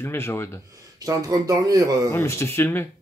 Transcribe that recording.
Filmé, Jawed. J'étais en train de dormir. Oui, mais je t'ai filmé.